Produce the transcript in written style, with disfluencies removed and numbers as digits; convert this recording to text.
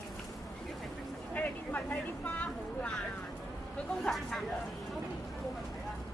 睇你啲唔係睇啲花冇爛，佢高層層。冇問題啦。